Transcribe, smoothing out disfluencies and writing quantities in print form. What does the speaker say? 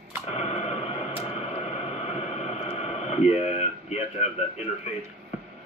Yeah, you have to have that interface.